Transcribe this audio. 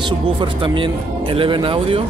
Subwoofers también Eleven Audio.